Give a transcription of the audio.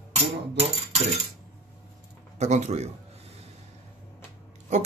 1, 2, 3. Está construido. Ok.